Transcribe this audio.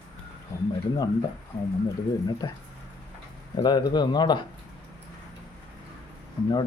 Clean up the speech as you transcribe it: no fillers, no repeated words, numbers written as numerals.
അവൻ വരുന്നുണ്ട്, അവൻ വന്നെടുത്ത് തിന്നട്ടെ. എടാ എടുത്ത് തിന്നോടാ. എന്നോട്.